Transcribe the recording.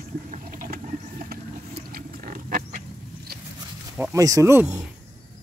Wa may sulod.